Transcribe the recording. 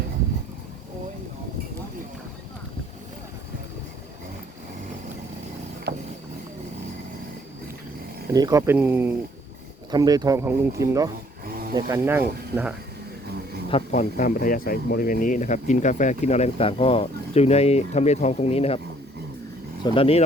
อันนี้ก็เป็น ทำเลทองของลุงทิมเนาะ ในการนั่งนะฮะ พักผ่อนตามอัธยาศัยบริเวณนี้นะครับ กินกาแฟกินอะไรต่างๆก็จะอยู่ในทำเลทองตรงนี้นะครับ ส่วนด้านนี้